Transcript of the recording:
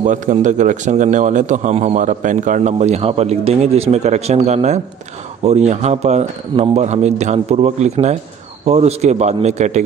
Birth के अंदर correction करने वाले हैं, तो हम हमारा pan card number यहाँ पर लिख देंगे जिसमें करेक्शन करना है, और यहाँ पर नंबर हमें ध्यानपूर्वक लिखना है। और उसके बाद में कैटेगरी।